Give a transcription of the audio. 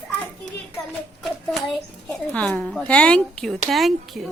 আর কি কালেক্ট করতে হয়। হ্যাঁ, thank you, thank you.